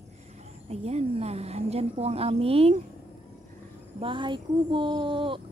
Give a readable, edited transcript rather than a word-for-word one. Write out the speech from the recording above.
Ayan na, andyan po ang aming bahay kubo.